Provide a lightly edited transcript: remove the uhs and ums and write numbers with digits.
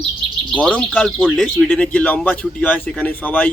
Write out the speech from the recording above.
গরমকাল পড়লে সুইডেনের যে লম্বা ছুটি হয় সেখানে সবাই